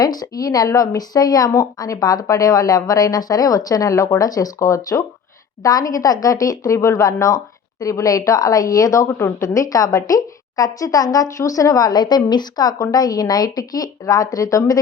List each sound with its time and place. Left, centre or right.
0.0 s a woman's voice: left
9.5 s a woman's voice: left